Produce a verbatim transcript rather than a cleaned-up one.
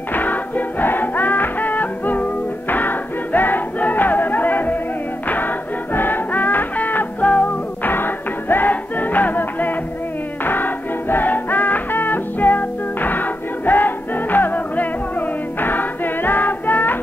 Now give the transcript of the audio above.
I have food. That's another blessing. I have clothes. That's another blessing. I have shelter. That's another blessing. Then I've got.